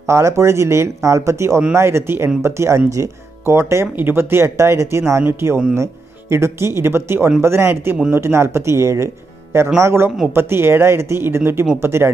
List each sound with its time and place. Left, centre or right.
0.0 s speech: right
3.9 s speech: right